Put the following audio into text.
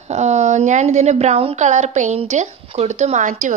ഞാനിതിന് brown colour paint കൊടുത്ത് മാറ്റി.